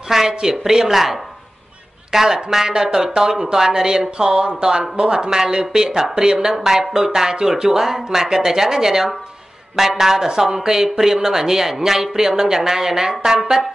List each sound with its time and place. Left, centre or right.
0.1 s speech: centre